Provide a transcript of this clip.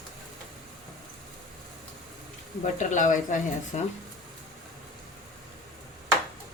Butter लावायचं आहे असं.